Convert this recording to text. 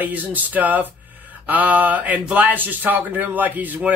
And stuff. And Vlad's just talking to him like he's one